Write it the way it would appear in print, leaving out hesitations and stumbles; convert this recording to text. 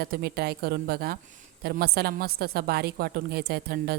तुम्ही ट्राय करून बघा. तर मसाला मस्त असा बारीक वाटून घ्यायचा आहे थंड.